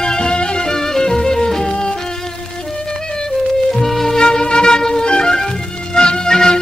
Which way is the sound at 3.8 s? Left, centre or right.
Centre.